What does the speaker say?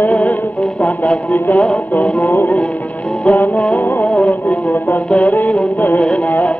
Φανταστικά το νου, σαν όρος αστέρι ούτε ένα.